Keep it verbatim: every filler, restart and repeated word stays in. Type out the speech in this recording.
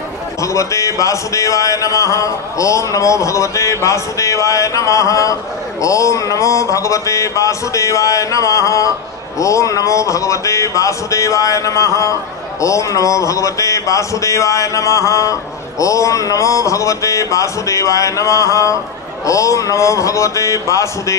भगवते वासुदेवाय नमः। ओम नमो भगवते वासुदेवाय नमः। ओम नमो भगवते वासुदेवाय नमः। ओम नमो भगवते वासुदेवाय नमः। ओम नमो भगवते वासुदेवाय नमः। ओम नमो भगवते वासुदेवाय नमः। ओम नमो भगवते वासुदेवाय।